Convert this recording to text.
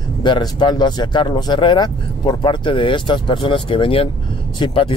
De respaldo hacia Carlos Herrera por parte de estas personas que venían simpatizando.